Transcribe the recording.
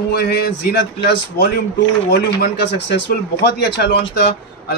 हुए हैं। Zeenat plus volume 2 volume 1 का सक्सेसफुल बहुत ही अच्छा लॉन्च था।